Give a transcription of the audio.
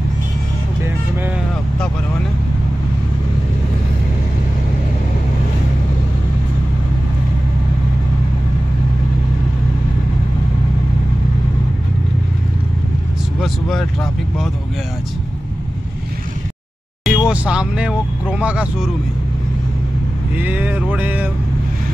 Bank में हफ्ता भरवाने। सुबह सुबह ट्रैफिक बहुत हो गया है आज। वो सामने वो क्रोमा का शोरूम है, ये रोड है।